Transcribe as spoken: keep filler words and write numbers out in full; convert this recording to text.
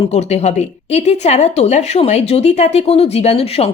করতে হবে। এতে চারা তোলার সময় যদি তাতে কোনো জীবাণুর।